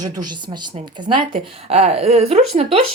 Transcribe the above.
Дуже смачненьке. Знаєте, зручно то, що